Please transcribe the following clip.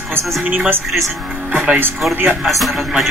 Cosas mínimas crecen por la discordia hasta las mayores.